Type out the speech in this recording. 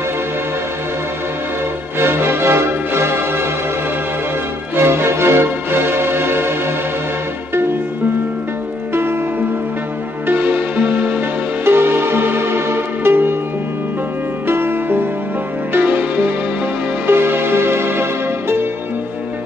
(no speech)